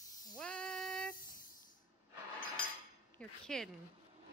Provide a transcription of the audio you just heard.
What? You're kidding.